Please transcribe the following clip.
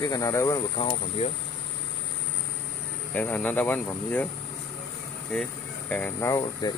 Another one will come out from here, and another one from here. Okay, and now there